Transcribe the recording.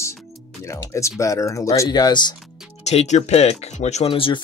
You know, it's better. All right, you guys, take your pick. Which one was your